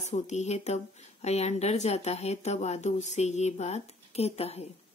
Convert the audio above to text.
होती है तब अयान डर जाता है, तब आदू उससे ये बात कहता है।